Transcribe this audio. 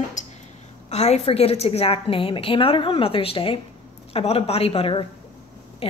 I forget its exact name. It came out around Mother's Day. I bought a body butter.